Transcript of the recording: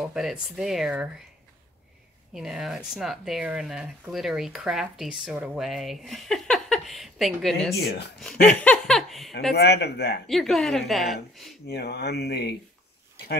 But it's there. You know, it's not there in a glittery, crafty sort of way. Thank goodness. Thank you. I'm glad of that. You're glad of that. You know, I'm the